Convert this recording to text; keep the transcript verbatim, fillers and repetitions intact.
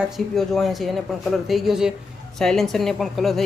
છીપીઓ જો અહીંયા છે, એને પણ કલર થઈ ગયો છે. સાયલેન્સરને પણ કલર થઈ.